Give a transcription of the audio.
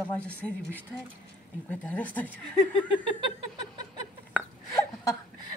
Vaje serî bişte, înke dereste.